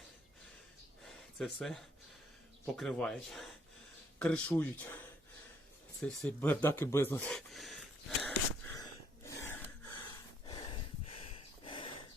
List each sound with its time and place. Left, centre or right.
1.0 s a sound: centre
2.7 s speech: centre
8.2 s gasp: centre
10.4 s snort: left